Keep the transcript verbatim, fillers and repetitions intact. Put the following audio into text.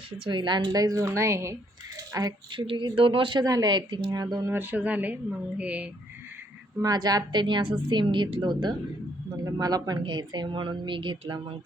अशीच होईल. आणि लय जुनं आहे हे. ॲक्च्युली दोन वर्ष झाले I think, ह्या दोन वर्ष झाले. मग हे माझ्या आत्याने असं सेम घेतलं होतं, म्हणलं मला पण घ्यायचं आहे म्हणून मी घेतलं मग.